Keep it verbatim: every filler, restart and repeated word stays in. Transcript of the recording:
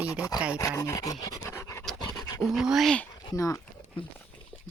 ตีได้ไกลปานนี้ติ โอ้ยเนาะ